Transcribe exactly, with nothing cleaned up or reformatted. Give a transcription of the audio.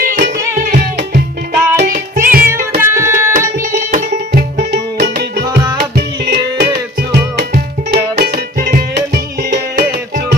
তার চেয়েও দামি। তুমি ধরা দিয়েছো, কাছে টেনে নিয়েছো।